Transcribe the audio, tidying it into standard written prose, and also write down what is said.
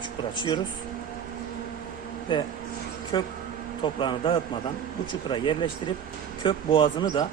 Çukur açıyoruz ve kök toprağını dağıtmadan bu çukura yerleştirip kök boğazını da.